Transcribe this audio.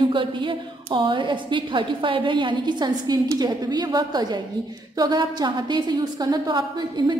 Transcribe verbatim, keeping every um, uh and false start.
करती है और S P F thirty five है, यानी कि सनस्क्रीन की जगह पे भी ये वर्क कर जाएगी। तो अगर आप चाहते हैं इसे यूज़ करना तो आप इनमें।